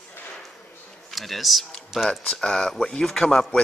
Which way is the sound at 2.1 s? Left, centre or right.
Centre.